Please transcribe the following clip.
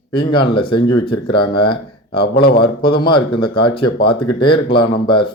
பீங்கானில் செஞ்சு வச்சுருக்கிறாங்க. அவ்வளோ அற்புதமாக இருக்குது. இந்த காட்சியை பார்த்துக்கிட்டே இருக்கலாம் நம்ம.